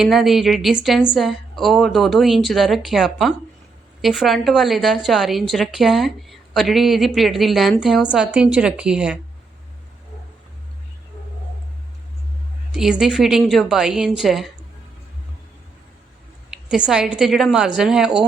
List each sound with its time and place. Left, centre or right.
0.0 s a woman's voice: centre
12.7 s a woman's voice: centre
16.5 s a woman's voice: centre